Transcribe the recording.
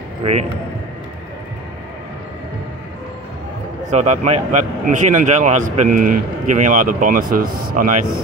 Three. So that machine in general has been giving a lot of bonuses. Oh, nice.